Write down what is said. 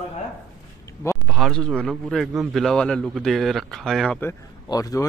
बाहर से जो है ना पूरा एकदम विला वाला लुक दे रखा है यहाँ पे। और जो है।